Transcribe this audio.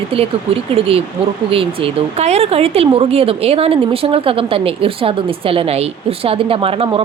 കഴുത്തിലേക്ക് കുരുക്കിടുകയും മുറുക്കുകയും ചെയ്തു. കയറ് കഴുത്തിൽ മുറുകിയതും ഏതാനും നിമിഷങ്ങൾക്കകം തന്നെ ഇർഷാദ് നിശ്ചലനായി. ഇർഷാദിന്റെ മരണം.